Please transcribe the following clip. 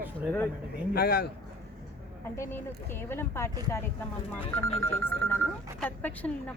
Surekha madam ఏం అంటే నేను కేవలం పార్టీ కార్యక్రమాలు మాత్రం నేను చేస్తున్నాను. ప్రతిపక్షంలో ఉన్న.